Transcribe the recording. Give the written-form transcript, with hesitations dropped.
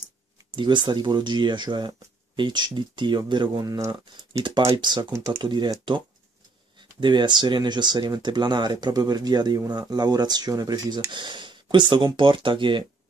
di questa tipologia, cioè HDT, ovvero con heat pipes a contatto diretto, deve essere necessariamente planare, proprio per via di una lavorazione precisa. Questo comporta che